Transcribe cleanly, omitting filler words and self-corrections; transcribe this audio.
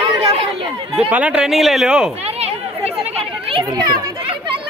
पहले ट्रेनिंग ले लो।